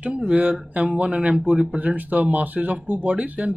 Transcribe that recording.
Where m1 and m2 represents the masses of two bodies and